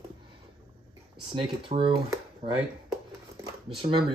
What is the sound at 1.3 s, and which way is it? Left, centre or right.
Speech, centre.